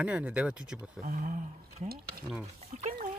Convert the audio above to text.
아니, 내가 뒤집었어. 아, 그래? 응. 있겠네.